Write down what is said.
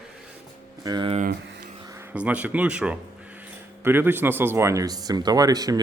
Значить, ну і що? Періодично созванююсь з цим товаришем.